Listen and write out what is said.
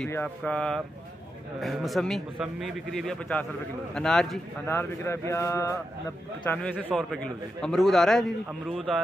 आपका मौसमी। मौसमी बिक्री भैया 50 रुपये किलो। अनार जी? अनार बिक रहा है भैया 95 से 100 रुपये किलो जी। अमरूद आ रहा है अभी भी? अमरूद आ।